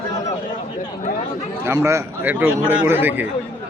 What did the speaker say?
আমরা একটু ঘুরে ঘুরে দেখি।